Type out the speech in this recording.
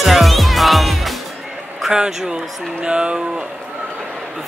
So, Crown Jewels, no.